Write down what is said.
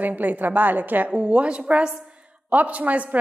Play trabalha, que é o WordPress, OptimizePress.